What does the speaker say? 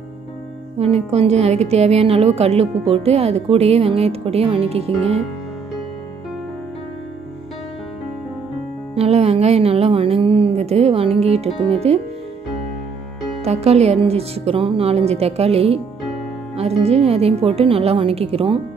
கொஞ்சம் அதுக்கு தேவையான அளவு கல் உப்பு போட்டு அது கூடயே வெங்காயத்து கூடயே வணக்கிக்கிங்க. நல்லா வெங்காயம் நல்லா வணங்குது. வணங்கிட்டு இருக்கும்போது தக்காளி அரிஞ்சு வச்சுக்கிறோம். 4-5 தக்காளி அரிஞ்சு அதையும் போட்டு நல்லா வணக்கிக்கிறோம்.